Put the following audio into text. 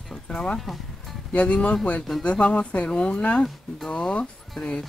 Trabajo. Ya dimos vuelta, entonces vamos a hacer 1, 2, 3.